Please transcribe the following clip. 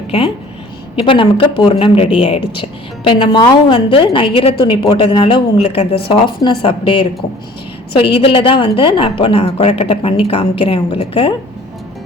இருக்கேன். இப்போ நமக்கு பூர்ணம் ரெடி ஆயிடுச்சு. இப்போ இந்த மாவு வந்து நான் ஈரத்துணி போட்டதுனால உங்களுக்கு அந்த சாஃப்ட்னஸ் அப்படியே இருக்கும். ஸோ இதில் தான் வந்து நான் இப்போ கொழுக்கட்டை பண்ணி காமிக்கிறேன் உங்களுக்கு.